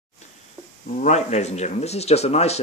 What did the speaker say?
Right, ladies and gentlemen, this is just a nice